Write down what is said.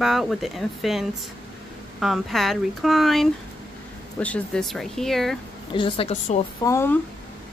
About with the infant pad recline, which is this right here. It's just like a soft foam.